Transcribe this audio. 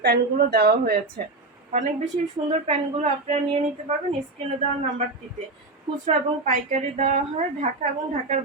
প্যান্টগুলো দেওয়া হয়েছে। অনেক বেশি সুন্দর প্যান্টগুলো আপনারা নিয়ে নিতে পারবেন স্ক্রিনে দেওয়া নাম্বারটিতে। খুচরা এবং পাইকারি দেওয়া হয় ঢাকা এবং ঢাকার।